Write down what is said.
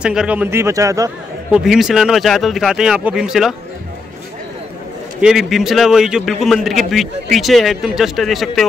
शंकर का मंदिर बचाया था, वो भीमशिला ने बचाया था। तो दिखाते हैं आपको भीमशिला। ये भी भीमशिला वही जो बिल्कुल मंदिर के पीछे है एकदम जस्ट, देख सकते हो।